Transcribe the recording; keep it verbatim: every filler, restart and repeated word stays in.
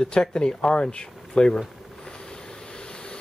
Detect any orange flavor.